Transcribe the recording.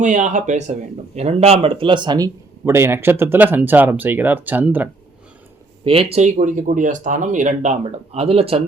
உண்மையாக பேச வேண்டும். இரண்டாம் இடத்துல சனி உடைய நட்சத்திரத்தில் சஞ்சாரம் செய்கிறார் சந்திரன். பேச்சை குறிக்கக்கூடிய ஸ்தானம் இரண்டாம் இடம். அதில்.